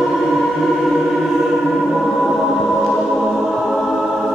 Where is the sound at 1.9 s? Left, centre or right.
Centre.